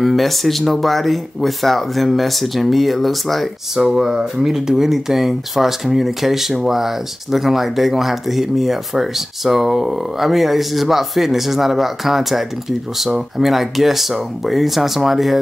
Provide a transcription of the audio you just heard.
message nobody without them messaging me, it looks like. So for me to do anything as far as communication wise, it's looking like they gonna have to hit me up first. So, I mean, it's about fitness. It's not about contacting people. So, I mean, I guess so. But anytime somebody has